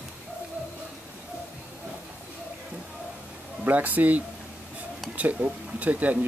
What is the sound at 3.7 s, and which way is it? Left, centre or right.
Speech, right.